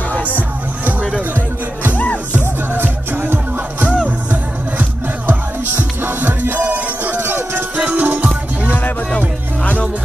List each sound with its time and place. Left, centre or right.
0.1 s music: left
1.3 s music: right
7.2 s music: right
7.7 s music: right
8.7 s music: left